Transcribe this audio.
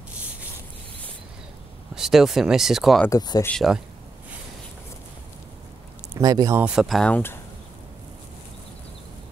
I still think this is quite a good fish though. Maybe half a pound.